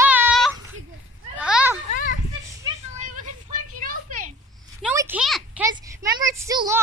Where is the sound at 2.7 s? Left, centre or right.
Right.